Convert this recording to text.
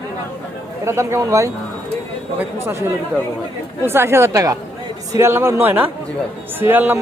এটার দাম কেমন ভাই? ভাই 85 হলে দিতে পারবো ভাই। 85,000 টাকা। সিরিয়াল নাম্বার 9 না? জি ভাই। সিরিয়াল।